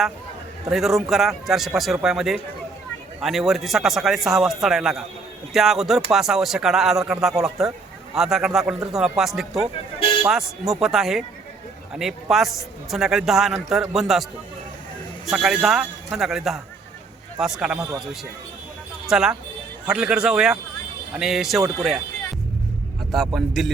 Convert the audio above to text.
तर इथं रूम करा 400-500 रुपयामध्ये आणि वरती सकाळ सकाळी 6 वाजता चढायला लागा. त्या अगोदर पास आवश्यक काढा. आधार कार्ड दाखवावं लागतं. आधार कार्ड दाखवल्यानंतर तुम्हाला पास निघतो. पास मोफत आहे आणि पास संध्याकाळी 10 नंतर बंद असतो. सकाळी 10, संध्याकाळी 10. पास काढा, महत्त्वाचा विषय आहे. चला, हॉटेलकडे जाऊया आणि शेवट करूया. आता आपण दिल्ली.